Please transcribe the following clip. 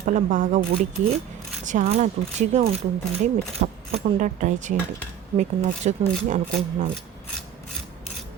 బాగా ఉడికి చాలా రుచిగా ఉంటుందండి. మీరు తప్పకుండా ట్రై చేయండి, మీకు నచ్చుతుంది అనుకుంటున్నాను.